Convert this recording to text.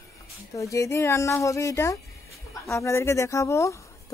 তো যেদিন রান্না হবে এটা আপনাদেরকে দেখাবো।